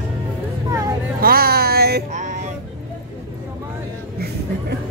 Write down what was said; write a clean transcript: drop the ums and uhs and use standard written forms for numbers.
Hi. Hi.